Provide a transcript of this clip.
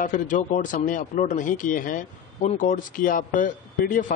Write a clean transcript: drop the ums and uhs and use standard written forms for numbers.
या फिर जो कोड्स हमने अपलोड नहीं किए हैं उन कोड्स की आप PDF।